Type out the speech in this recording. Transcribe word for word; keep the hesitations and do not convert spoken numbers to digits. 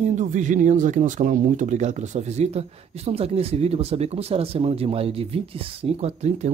Virginianos aqui no nosso canal, muito obrigado pela sua visita. Estamos aqui nesse vídeo para saber como será a semana de maio de vinte e cinco a trinta e um.